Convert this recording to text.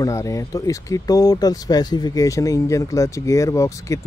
बना रहे हैं। तो इसकी total specification, engine, clutch, gear box कितना।